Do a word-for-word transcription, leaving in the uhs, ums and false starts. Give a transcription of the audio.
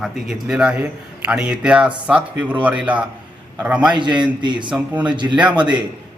हाती घेतलेला आहे आणि येत्या सात फेब्रुवारीला रमाई जयंती संपूर्ण जिल्ह्यामध्ये.